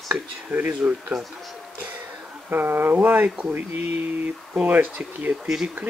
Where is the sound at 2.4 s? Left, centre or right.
Right.